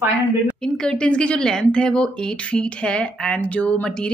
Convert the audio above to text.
500। इन curtains की जो length है वो 8 फीट है एंड जो मटीरियल